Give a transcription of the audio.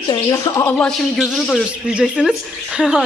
Allah şimdi gözünü doyursun diyeceksiniz.